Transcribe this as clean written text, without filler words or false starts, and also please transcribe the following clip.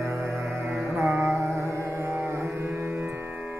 Na.